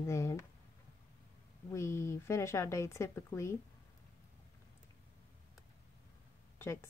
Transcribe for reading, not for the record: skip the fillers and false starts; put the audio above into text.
Then we finish our day typically. Check the